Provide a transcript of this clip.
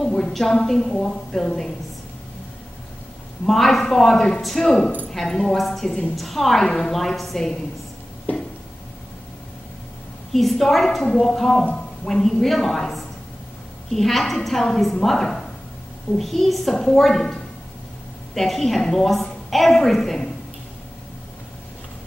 Were jumping off buildings. My father, too, had lost his entire life savings. He started to walk home when he realized he had to tell his mother, who he supported, that he had lost everything.